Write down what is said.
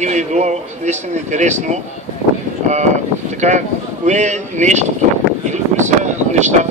Ми е било наистина интересно така, кое е нещото или кои са нещата,